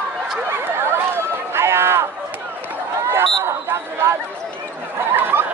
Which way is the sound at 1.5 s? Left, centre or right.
Right.